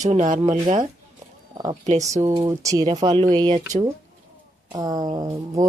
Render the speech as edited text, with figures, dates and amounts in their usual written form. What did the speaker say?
నార్మల్గా, ప్లస్ చీర ఫాళ్ళు వేయచ్చు.